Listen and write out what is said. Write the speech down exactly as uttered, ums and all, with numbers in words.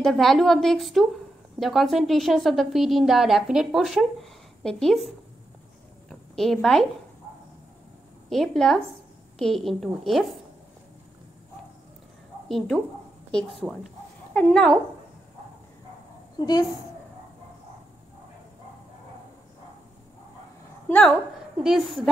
The value of the x two, the concentrations of the feed in the raffinate portion, that is A by A plus K into F into x one. And now this now this.